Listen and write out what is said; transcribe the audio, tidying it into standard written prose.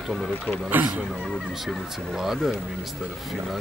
Tome rekao danas sve na uvodu u sjednici vlade, ministar financija.